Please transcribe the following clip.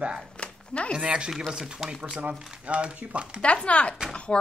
Bag. Nice. And they actually give us a 20% off coupon. That's not horrible.